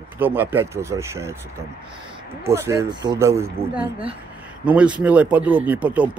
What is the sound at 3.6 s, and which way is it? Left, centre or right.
Speech, right.